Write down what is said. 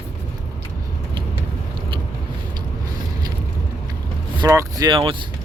Фракція ось.